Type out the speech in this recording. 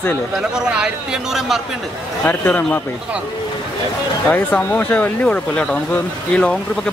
വില കുറവാണ്. 1800 MRP ഉണ്ട്. 1600 MRP. ഈ സംഭവം പക്ഷേ വലിയ കുഴപ്പമില്ല കേട്ടോ. നമുക്ക് ഈ ലോങ് ട്രിപ്പൊക്കെ.